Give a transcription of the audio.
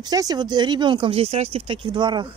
Представляете, вот ребенком здесь расти в таких дворах.